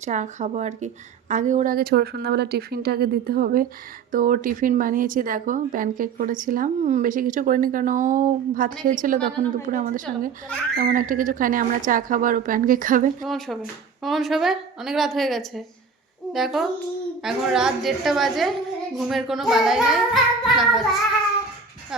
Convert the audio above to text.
চা খাবো আর কি। আগে ওর আগে ছোটো সন্ধ্যাবেলা টিফিনটা আগে দিতে হবে। তো ওর টিফিন বানিয়েছি, দেখো প্যানকেক করেছিলাম, বেশি কিছু করিনি কারণ ও ভাত খেয়েছিল তখন দুপুরে আমাদের সঙ্গে, তেমন একটা কিছু খায়নি। আমরা চা খাবো আর ও প্যানকেক খাবে। কখন শোবে, কখন শোবে? অনেক রাত হয়ে গেছে, দেখো এখন রাত 1:30 বাজে, ঘুমের কোনো বালাই নেই, লাফাচ্ছে।